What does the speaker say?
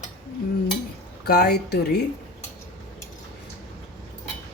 ಕಾಯಿ ತುರಿ.